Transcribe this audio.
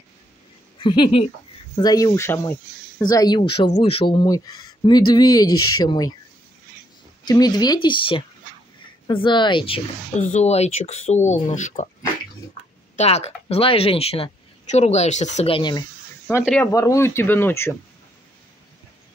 Заюша мой, Заюша вышел мой медведище мой. Ты медведище? Зайчик, зайчик, солнышко. Так, злая женщина, чё ругаешься с цыганями? Смотри, обворуют тебя ночью.